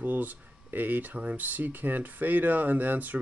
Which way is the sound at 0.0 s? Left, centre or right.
Right.